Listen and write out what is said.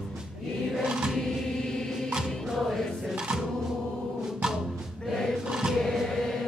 Y bendito es el fruto de tu vientre.